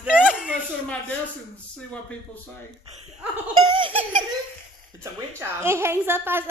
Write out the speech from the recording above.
I'm going to sit at my desk and see what people say. It's a wind chime. It hangs up as